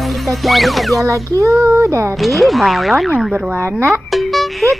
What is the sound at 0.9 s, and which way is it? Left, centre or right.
Speech, right.